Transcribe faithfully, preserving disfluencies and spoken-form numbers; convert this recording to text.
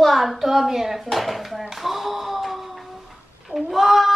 Wow, to mi era fiul. Wow!